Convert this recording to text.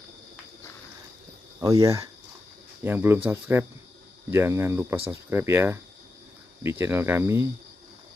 Oh ya, yang belum subscribe, jangan lupa subscribe ya di channel kami.